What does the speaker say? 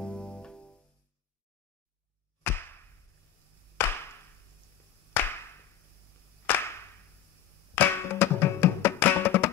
(no speech)